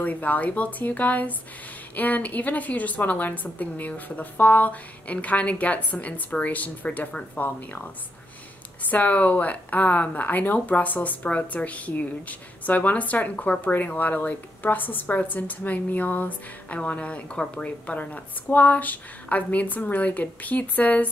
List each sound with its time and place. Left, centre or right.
0.0 s a woman's voice: left
7.4 s a woman's voice: left; by 17.6 s centre
17.6 s a woman's voice: left